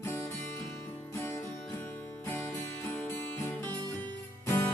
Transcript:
(no speech)